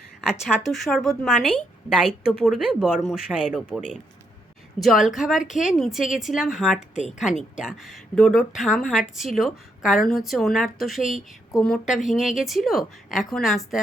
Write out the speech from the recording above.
আর ছাতুর শরবত মানেই দায়িত্ব পড়বে বরমশাইয়ের ওপরে। জলখাবার খেয়ে নিচে গেছিলাম হাঁটতে খানিকটা। ডোডোর ঠাম হাঁটছিল, কারণ হচ্ছে ওনার তো সেই কোমরটা ভেঙে গেছিলো, এখন আস্তে।